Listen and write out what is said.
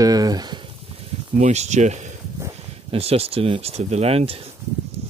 Moisture and sustenance to the land.